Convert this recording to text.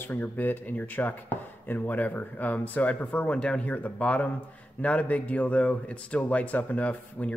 From your bit and your chuck and whatever. So I prefer one down here at the bottom. Not a big deal though. It still lights up enough when you're